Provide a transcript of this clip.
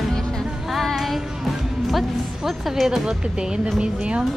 Hi. What's available today in the museum?